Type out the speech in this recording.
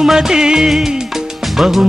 బహుమతి.